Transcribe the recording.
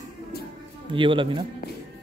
ये वाला भी ना।